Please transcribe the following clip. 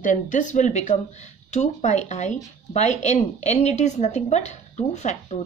Then this will become 2 pi I by n. N it is nothing but 2 factorial.